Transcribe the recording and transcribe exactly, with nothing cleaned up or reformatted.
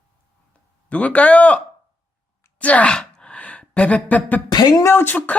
누굴까요? 자, 백 명 축하!